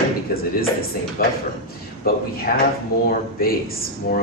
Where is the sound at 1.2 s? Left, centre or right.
Left.